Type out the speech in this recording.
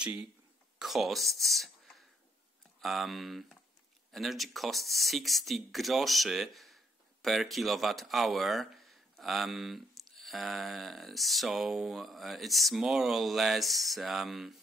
Energy costs 60 groszy per kilowatt hour. So it's more or less.